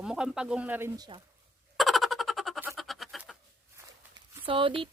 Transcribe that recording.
Mukhang pagong na rin siya. So, dito